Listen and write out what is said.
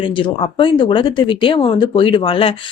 தெரிஞ்சிரும். அப்ப இந்த உலகத்தை விட்டே அவன் வந்து போயிடுவான்ல.